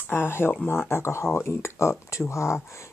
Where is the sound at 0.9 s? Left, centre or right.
Left.